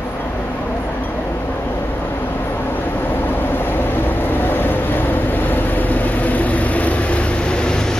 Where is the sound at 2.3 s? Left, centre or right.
Left.